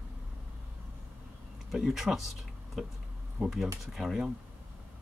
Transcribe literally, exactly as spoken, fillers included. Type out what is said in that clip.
But you trust that you will be able to carry on.